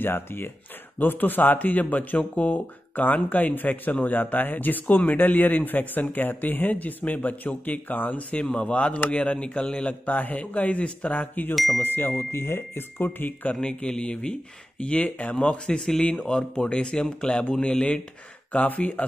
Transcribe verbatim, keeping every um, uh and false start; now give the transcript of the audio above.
जाती है। दोस्तों साथ ही जब बच्चों को कान का इन्फेक्शन हो जाता है, जिसको middle ear infection कहते हैं, जिसमें बच्चों के कान से मवाद वगैरह निकलने लगता है, तो गाइज इस तरह की जो समस्या होती है इसको ठीक करने के लिए भी ये एमोक्सिसिलिन और पोटेशियम क्लैवुलैनेट काफ़ी।